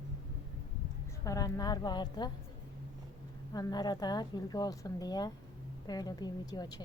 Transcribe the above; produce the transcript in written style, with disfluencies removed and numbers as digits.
Soranlar vardı. Onlara da bilgi olsun diye böyle bir video çektim.